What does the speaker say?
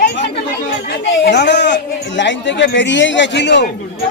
না না, লাইন থেকে বেরিয়েই গেছিল।